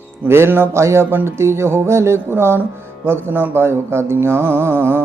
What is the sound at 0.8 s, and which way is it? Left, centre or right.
Music, right.